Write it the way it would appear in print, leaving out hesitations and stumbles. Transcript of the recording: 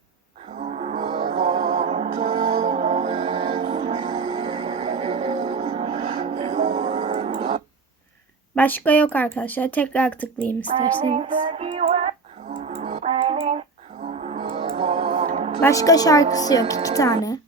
Başka yok arkadaşlar. Tekrar tıklayayım isterseniz. Başka şarkısı yok. İki tane.